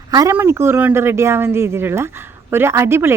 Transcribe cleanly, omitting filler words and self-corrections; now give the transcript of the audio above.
അരമണിക്കൂർ കൊണ്ട് റെഡിയാവുന്ന രീതിയിലുള്ള ഒരു അടിപൊളി.